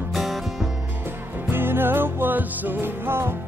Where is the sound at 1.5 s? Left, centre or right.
Right.